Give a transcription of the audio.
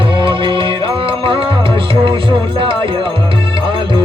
રામા શું શું લાયા? આલુ.